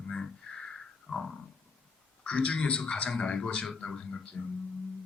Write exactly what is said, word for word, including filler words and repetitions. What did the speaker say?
어, 그 중에서 가장 날 것이었다고 생각해요.